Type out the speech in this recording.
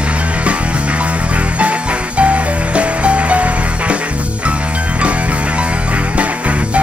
(no speech)